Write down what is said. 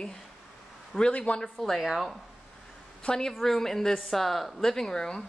Really wonderful layout. Plenty of room in this living room.